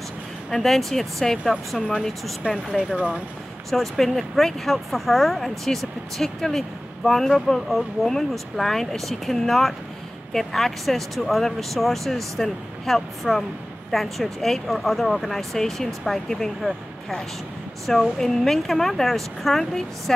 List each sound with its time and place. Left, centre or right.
0.5 s speech: centre
2.9 s speech: right
3.7 s speech: centre